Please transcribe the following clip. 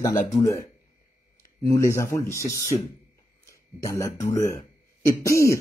Dans la douleur. Nous les avons laissés seuls dans la douleur. Et pire,